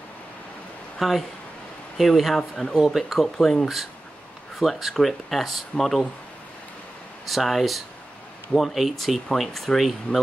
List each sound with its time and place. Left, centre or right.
0.9 s speech: centre
2.8 s speech: centre
4.6 s speech: centre
7.2 s speech: centre